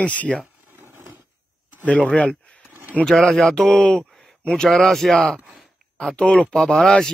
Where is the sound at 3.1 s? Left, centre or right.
Centre.